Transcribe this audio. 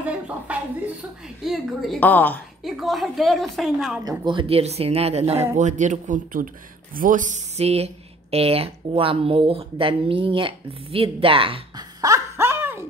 Só faz isso e gordeiro sem nada. É o gordeiro sem nada? Não, é gordeiro com tudo. Você é o amor da minha vida.